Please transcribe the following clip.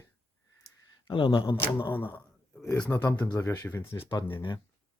Ale ona jest na tamtym zawiasie, więc nie spadnie, nie?